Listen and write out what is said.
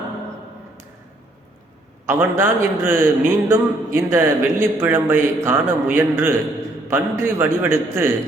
அவன்தான் இன்று மீண்டும் இந்த வெள்ளிப்பிழம்பை காண முயன்று பன்றி வடிவெடுத்து